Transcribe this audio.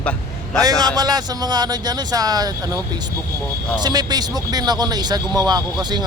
Ayun nga pala sa mga ano dyan sa ano Facebook mo. Oo. Kasi may Facebook din ako na isa gumawa ko kasi nga.